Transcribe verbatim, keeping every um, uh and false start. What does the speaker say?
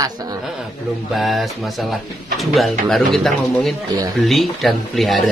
Heeh. Ah, belum bahas masalah jual, baru kita ngomongin Iya. beli dan pelihara.